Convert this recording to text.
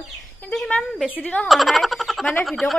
কিন্তু সিমান বেছি দিনো হোৱা নাই, মানে ভিডিঅ'।